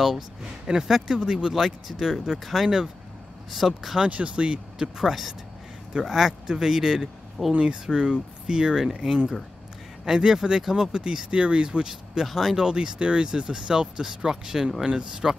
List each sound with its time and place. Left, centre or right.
0.0 s speech: centre
1.1 s speech: centre
1.5 s speech: centre
4.1 s speech: right
4.9 s speech: centre
12.3 s speech: centre
12.5 s speech: centre